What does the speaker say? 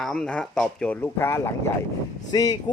ำนะฮะตอบโจทย์ลูกค้าหลังใหญ่4คู